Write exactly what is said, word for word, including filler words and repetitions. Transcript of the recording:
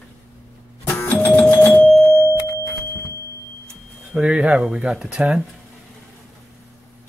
So there you have it. We got the ten.